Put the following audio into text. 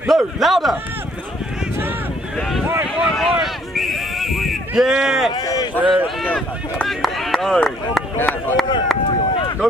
No, louder! Yes! No. Go.